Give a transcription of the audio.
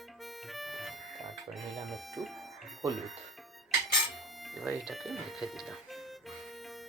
তারপরে নিলাম একটু হলুদ। এবার এটাকে মেখে দিলাম।